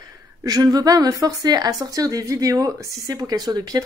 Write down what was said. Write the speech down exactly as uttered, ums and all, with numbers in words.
Je ne veux pas me forcer à sortir des vidéos si c'est pour qu'elles soient de piètre.